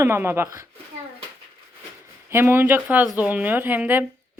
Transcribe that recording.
Ama bak. Tamam. Hem oyuncak fazla olmuyor hem de.